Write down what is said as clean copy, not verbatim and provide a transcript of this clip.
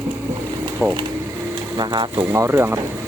โอ้ ราคาสูงเอาเรื่องครับ